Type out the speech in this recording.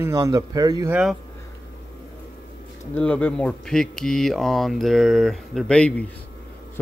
On the pair you have, a little bit more picky on their babies.